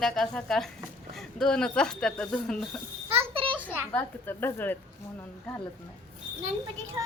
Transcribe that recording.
सकाळ सकाळ दोनच असतात, दोन दोन, बाकीचं ढगळत म्हणून घालत नाही. गणपती.